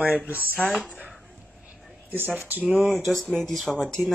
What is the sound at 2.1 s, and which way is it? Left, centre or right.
Speech, right.